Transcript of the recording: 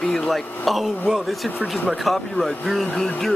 Be like, oh, well, this infringes my copyright.